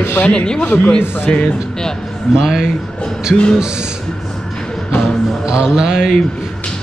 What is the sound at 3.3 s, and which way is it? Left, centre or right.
Speech, left.